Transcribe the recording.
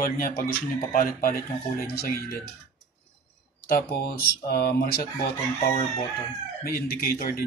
Niya pag gusto niyo papalit-palit yung kulay niya sa gilid. Tapos, reset button, power button. May indicator din.